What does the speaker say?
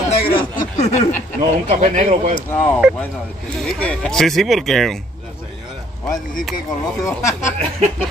Negro. No, un café negro, pues. No, bueno, te dije. Sí, porque. La señora. Voy a decir que goloso.